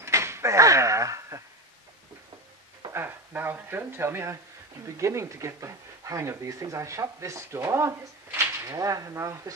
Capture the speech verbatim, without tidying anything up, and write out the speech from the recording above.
There. Ah, now, don't tell me. I'm beginning to get the hang of these things. I shut this door. Yes. Yeah, and now this.